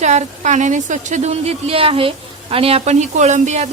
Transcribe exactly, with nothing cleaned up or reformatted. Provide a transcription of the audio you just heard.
चार पाण्याने स्वच्छ धुवून घेतली आहे आणि आपण ही कोळंबी यात.